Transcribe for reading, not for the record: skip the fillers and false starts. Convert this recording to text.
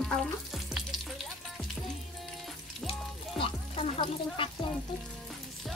ពងនេះធ្វើម្ហូបនេះរាងសាច់ជើងបន្តិច។